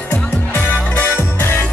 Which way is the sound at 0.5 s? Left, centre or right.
Left.